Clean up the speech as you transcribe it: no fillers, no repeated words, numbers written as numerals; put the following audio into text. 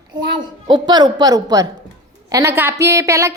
લાલ. ઉપર, ઉપર, ઉપર. એને કાપીએ એ પહેલાં.